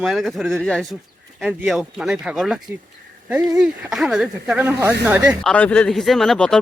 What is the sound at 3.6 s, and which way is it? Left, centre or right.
Speech, centre.